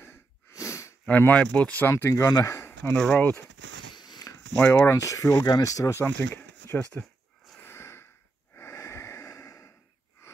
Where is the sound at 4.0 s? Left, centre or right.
Left.